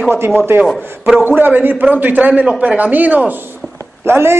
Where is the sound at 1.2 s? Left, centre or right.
Right.